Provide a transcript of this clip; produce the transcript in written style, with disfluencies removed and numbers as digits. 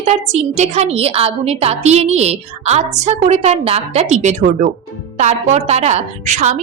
তার চিমটেখানি আগুনে তাতিয়ে নিয়ে আচ্ছা করে তার নাকটা টিপে ধরল। তারপর তারা স্বামী।